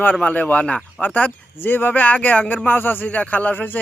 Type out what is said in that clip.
নর্মালে হওয়া না। অর্থাৎ যেভাবে আগে আঙ্গের মাছ চাষিরা খালাস হয়েছে।